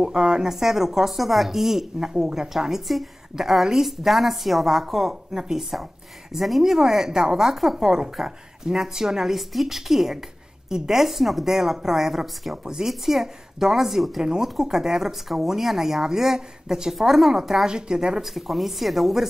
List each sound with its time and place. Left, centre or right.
0.0 s a woman's voice: centre
14.2 s a woman's voice: centre
18.2 s a woman's voice: centre